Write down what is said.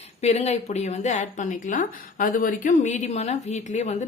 பெருங்காய பொடியை வந்து ஆட் பண்ணிக்கலாம். அது வரைக்கும் மீடியமான ஹீட்லேயே வந்து